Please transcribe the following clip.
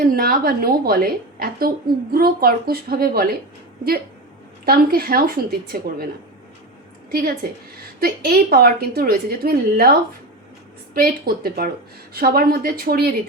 না বা নো বলে, এত উগ্র কর্কশভাবে বলে যে তার মুখে হ্যাঁও শুনতে ইচ্ছে করবে না, ঠিক আছে? তো এই পাওয়ার কিন্তু রয়েছে যে তুমি লাভ স্প্রেড করতে পারো, সবার মধ্যে ছড়িয়ে দিতে।